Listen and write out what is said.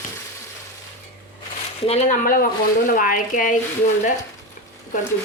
ഇന്നലെ നമ്മൾ കൊണ്ടുവന്ന വാഴയ്ക്കായി കൊണ്ട് കുറച്ച്.